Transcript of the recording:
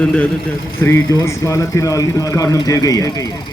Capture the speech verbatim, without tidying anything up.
ശ്രീ ജോസ് പാലത്തിനാൽ ഉദ്ഘാടനം ചെയ്യുകയാണ്.